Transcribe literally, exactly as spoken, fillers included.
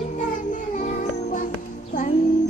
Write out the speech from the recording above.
En el agua cuando.